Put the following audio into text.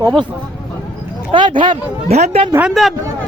অবস্থা। এই van van দেন, van দেন।